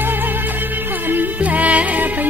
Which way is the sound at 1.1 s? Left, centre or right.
Right.